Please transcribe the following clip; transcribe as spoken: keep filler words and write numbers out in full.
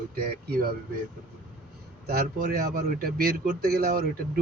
ওইটা কিভাবে বের করবো। তারপরে আবার ওইটা বের করতে গেলে আবার ওইটা।